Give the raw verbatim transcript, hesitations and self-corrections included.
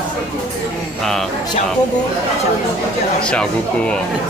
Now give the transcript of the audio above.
啊，小姑姑，小姑姑就好。小姑姑哦。